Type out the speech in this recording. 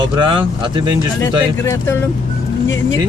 Dobra, a ty będziesz tutaj. Ale Tegretol nie.